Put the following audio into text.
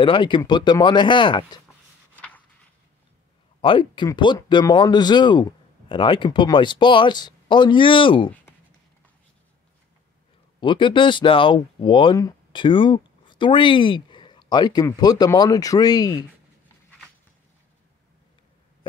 And I can put them on a hat. I can put them on the zoo. And I can put my spots on you. Look at this now. 1, 2, 3. I can put them on a tree.